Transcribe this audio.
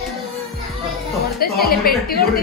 പെട്ടി.